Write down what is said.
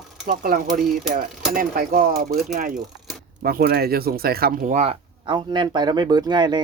ล็อกกำลังพอดีแต่ถ้าแน่นไปก็ burst ง่ายอยู่ บางคนอาจจะสงสัยคำผมว่า เอ้าแน่นไปแล้วไม่ burst ง่ายเลย